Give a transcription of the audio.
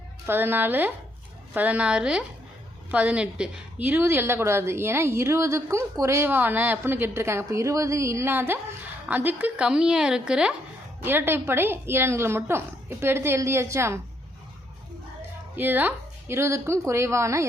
14, 16, 18. 20 எழுதக்கூடாது. ஏன்னா 20க்கும் குறைவான அப்படின்னு கேட்டிருக்காங்க. இப்போ 20 இல்லாத அதுக்கு கம்மியாக இருக்கிற இரட்டைப்படை இயலெண்கள் மட்டும் இப்போ எடுத்து எழுதியாச்சா? இதுதான் 20க்கும் குறைவான.